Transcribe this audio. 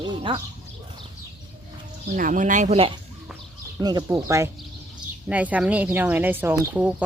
อีกเนาะ มือหนามือในพุ่นแหละ นี่ก็ปลูกไป ได้ซ้ำนี่พี่น้องเอ้ยได้สองคู่